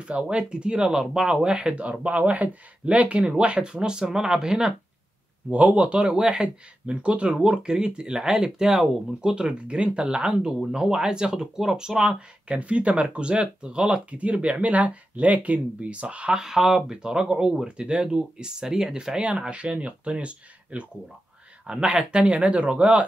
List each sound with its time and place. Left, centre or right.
0.3 s speech: right
1.8 s speech: right; by 4.7 s centre
5.5 s speech: right; by 9.3 s centre
9.3 s speech: right
12.4 s speech: right
16.3 s speech: centre; by 23.0 s right